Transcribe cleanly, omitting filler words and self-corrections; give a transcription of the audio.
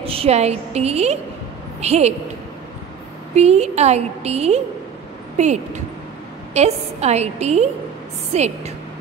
HIT hit, PIT pit, SIT sit.